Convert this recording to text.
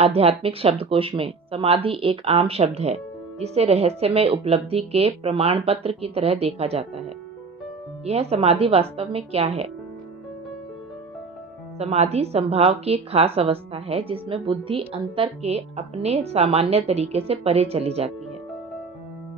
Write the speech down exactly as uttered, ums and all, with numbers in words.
आध्यात्मिक शब्दकोश में समाधि एक आम शब्द है जिसे रहस्यमय उपलब्धि के प्रमाणपत्र की तरह देखा जाता है। यह समाधि वास्तव में क्या है? समाधि संभाव की एक खास अवस्था है जिसमें बुद्धि अंतर के अपने सामान्य तरीके से परे चली जाती है।